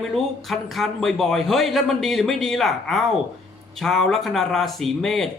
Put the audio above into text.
ไม่รู้คันๆบ่อยๆ เฮ้ย แล้วมันดีหรือไม่ดีล่ะ เอ้า ชาวลัคนาราศีเมษ